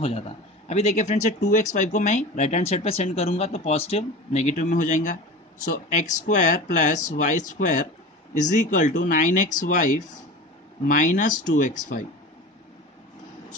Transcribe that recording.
हो जाता। अभी देखिए friends, 2x5 को मैं right hand side पे सेंड करूंगा तो पॉजिटिव नेगेटिव में हो जाएगा। So x square plus y square is equal to 9xy minus 2xy।